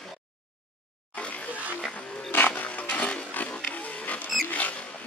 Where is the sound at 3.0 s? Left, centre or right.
Left.